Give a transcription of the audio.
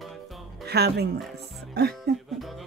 having this.